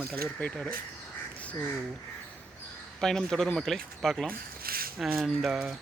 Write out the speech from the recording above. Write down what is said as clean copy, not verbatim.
தலைவர் போயிட்டார். ஸோ பயணம் தொடரும் மக்களை, பார்க்கலாம். அண்ட்.